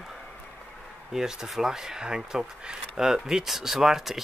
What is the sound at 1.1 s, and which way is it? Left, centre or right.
Speech, centre.